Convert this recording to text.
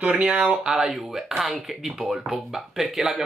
Torniamo alla Juve, anche di Paul Pogba, perché l'abbiamo